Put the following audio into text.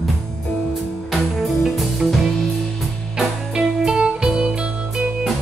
(no speech)